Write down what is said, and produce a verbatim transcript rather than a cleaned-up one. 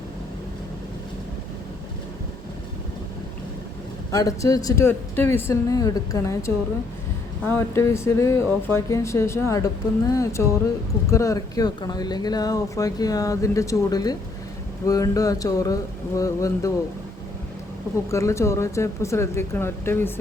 അടച്ച് വെച്ചിട്ട് ഒറ്റ വിസിലിന് എടുക്കണേ ചോറ്. ആ ഒറ്റ വിസിൽ ഓഫാക്കിയതിന് ശേഷം അടുപ്പിൽ നിന്ന് ചോറ് കുക്കർ ഇറക്കി വെക്കണം. ഇല്ലെങ്കിൽ ആ ഓഫാക്കി അതിന്റെ ചൂടിൽ വീണ്ടും ആ ചോറ് വെന്ത് പോകും. അപ്പോൾ കുക്കറിൽ ചോറ് വെച്ചാൽ ഇപ്പോൾ ശ്രദ്ധിക്കണം, ഒറ്റ വിസിൽ.